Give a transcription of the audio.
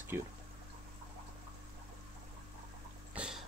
Kul.